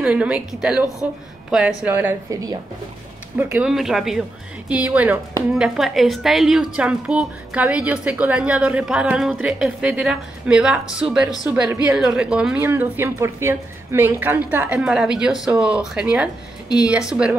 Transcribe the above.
Y no me quita el ojo, pues se lo agradecería, porque voy muy rápido. Y bueno, después Stylius, champú, cabello seco, dañado, repara, nutre, etcétera. Me va súper, súper bien, lo recomiendo 100%. Me encanta, es maravilloso, genial y es súper